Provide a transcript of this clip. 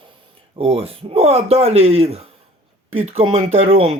Ось. Ну, а далі під коментарем.